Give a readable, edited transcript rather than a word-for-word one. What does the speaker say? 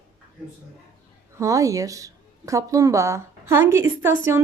Hayır. Kaplumbağa. Hangi istasyon?